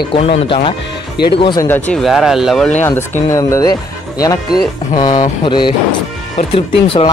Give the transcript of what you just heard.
கொண்டு வந்துட்டாங்க. எடுக்கவும் செஞ்சாச்சு. வேறு லெவல்லையும் அந்த ஸ்கின் இருந்தது. எனக்கு ஒரு திருப்தின்னு சொல்லலாம்.